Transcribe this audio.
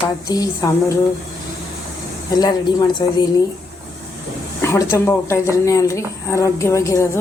ಚಪಾತಿ, ಸಾಂಬಾರು ಎಲ್ಲ ರೆಡಿ ಮಾಡ್ತಾಯಿದ್ದೀನಿ. ಹೊಟ್ಟೆ ತುಂಬ ಊಟ ಇದ್ರೇ ಅಲ್ರಿ ಆರೋಗ್ಯವಾಗಿರೋದು.